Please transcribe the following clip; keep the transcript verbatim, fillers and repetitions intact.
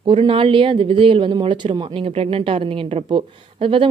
ஒரு நாள்லேயே அந்த விதைகள் வந்து முளைச்சிருமா நீங்கள் ப்ரெக்னெண்ட்டாக இருந்தீங்கன்றப்போ. அது பார்த்தா.